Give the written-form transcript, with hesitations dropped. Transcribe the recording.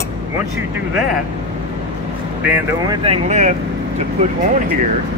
Once you do that, then the only thing left to put on here